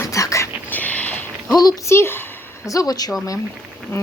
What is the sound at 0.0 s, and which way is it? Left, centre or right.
Whispering, left.